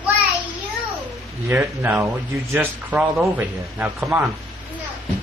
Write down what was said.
What are you? No, you just crawled over here. Now come on. No.